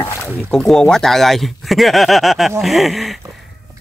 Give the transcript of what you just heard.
Con cua quá trời rồi.